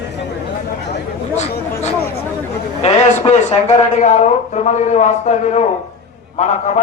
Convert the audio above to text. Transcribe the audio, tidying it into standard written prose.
ASP Shankar Reddy గారు, తిరుమలగిరి వాస్తవ్యులు, మన కబడ్డీ.